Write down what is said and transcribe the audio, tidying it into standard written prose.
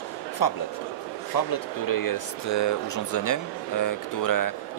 Phablet. Phablet, który jest urządzeniem, które